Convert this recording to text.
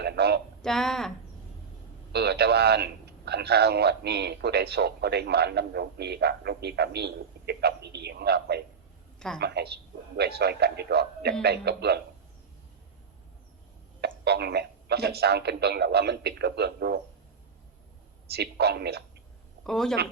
ล่ะเนาะ จ้า เออ แต่ว่าคันห้างวดนี้ผู้ใดโชคผู้ใดหมานนำหลวงพี่ก็ หลวงพี่ก็มีกิจกรรมดีๆ งามๆ ไว้ ค่ะ มาให้ด้วยซอยกันอยู่ดอก อยากได้กระเบื้องจักกล่องแหม มาให้ช่างเพิ่นเบิ่งแล้วว่ามันเป็นกระเบื้องอยู่ 10 กล่องนี่ล่ะ โอ้ อยาก